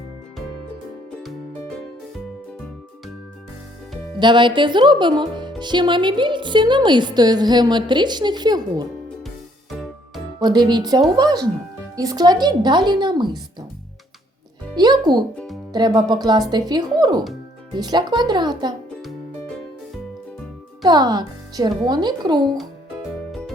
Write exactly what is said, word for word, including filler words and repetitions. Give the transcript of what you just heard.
Давайте зробимо ще мамі більці намисто із геометричних фігур. Подивіться уважно і складіть далі намисто. Яку треба покласти фігуру після квадрата? Так, червоний круг.